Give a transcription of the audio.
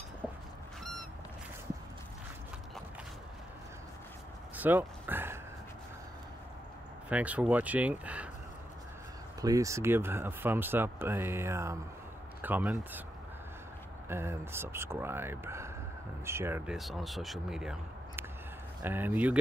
So, thanks for watching. Please give a thumbs up, a comment, and subscribe, and share this on social media. And you